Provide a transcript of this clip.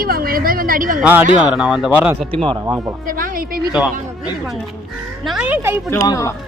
வாங்க, எனக்கு பதில் வந்து அடி வாங்க. ஆ, அடி வாங்குறேன். நான் வந்து வர்றேன், சத்தியமாக வரேன். வாங்க போகலாம். சரி வாங்க, இப்போ வீட்டுக்கு வாங்க, வீட்டுக்கு வாங்க. நான் ஏன் கை பிடிக்கணும்? சரி வாங்க போகலாம்.